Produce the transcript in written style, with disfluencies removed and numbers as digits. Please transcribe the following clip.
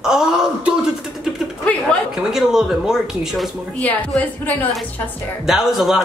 Oh, wait, what? Can we get a little bit more? Can you show us more? Yeah, who do I know that has chest hair? That was a lot